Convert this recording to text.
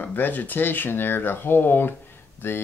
Vegetation there to hold the